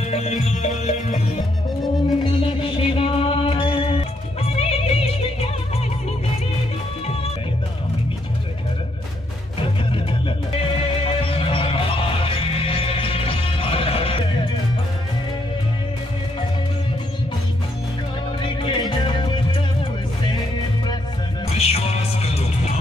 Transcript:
विश्वास करो।